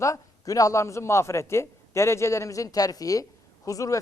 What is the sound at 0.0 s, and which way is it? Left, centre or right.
Speech, left.